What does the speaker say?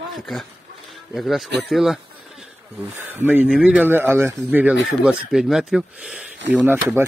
Така якраз хватило. Ми її не міряли, але зміряли, що 25 метрів. І вона ще, бачите,